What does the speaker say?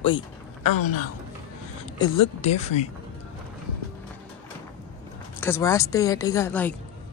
Wait, I don't know. It looked different. Because where I stay at, they got like